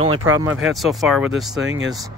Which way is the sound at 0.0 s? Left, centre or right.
Centre.